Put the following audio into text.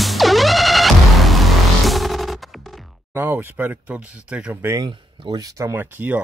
Espero que todos estejam bem. Hoje estamos aqui, ó.